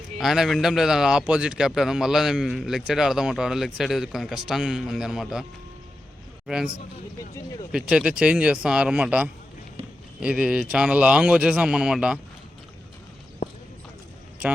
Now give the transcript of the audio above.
ఆయన వినడం లేదు ఆపోజిట్ కెప్టెన్. మళ్ళీ నేను లెగ్ సైడ్ ఆడదామంటాడు. లెగ్ సైడ్ కొంచెం కష్టంగా ఉంది అనమాట. ఫ్రెండ్స్, పిచ్ అయితే చేంజ్ చేస్తున్నారు అనమాట. ఇది చాలా లాంగ్ వచ్చేసాం అనమాట.